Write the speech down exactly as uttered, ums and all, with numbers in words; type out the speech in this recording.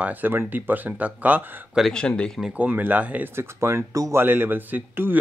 Seventy percent तक का correction देखने को मिला है। Six point two वाले लेवल से टू।